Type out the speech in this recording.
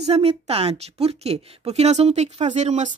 A metade. Por quê? Porque nós vamos ter que fazer umas